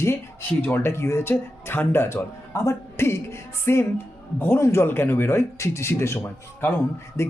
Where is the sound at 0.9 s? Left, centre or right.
Left.